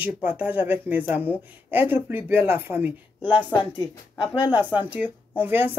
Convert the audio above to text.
Je partage avec mes amours. Être plus belle la famille, la santé. Après la santé, on vient.